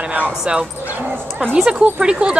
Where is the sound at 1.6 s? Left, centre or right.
Centre.